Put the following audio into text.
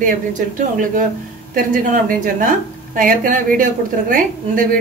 அப்படின்னு சொல்லிட்டு உங்களுக்கு தெரிஞ்சுக்கணும் அப்படின்னு சொன்னால் நான் ஏற்கனவே வீடியோ கொடுத்துருக்குறேன். இந்த